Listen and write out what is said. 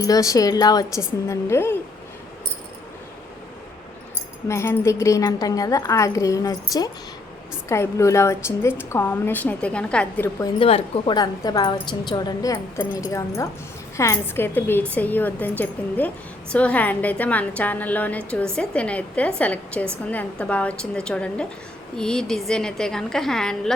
Yellow షేడ్లా వచ్చేసిందండి. Mehndi green అంటాం కదా, ఆ గ్రీన్ వచ్చి స్కై బ్లూలా వచ్చింది. కాంబినేషన్ అయితే కనుక అదిరిపోయింది. వర్క్ కూడా అంతే బాగా వచ్చింది చూడండి, ఎంత నీట్గా ఉందో. హ్యాండ్స్కి అయితే బీడ్స్ అయ్యి వద్దని చెప్పింది. సో హ్యాండ్ అయితే మన ఛానల్లోనే చూసి తినైతే సెలెక్ట్ చేసుకుంది. ఎంత బాగా వచ్చిందో చూడండి. ఈ డిజైన్ అయితే కనుక హ్యాండ్లో.